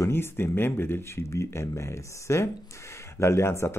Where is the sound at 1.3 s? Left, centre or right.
Left.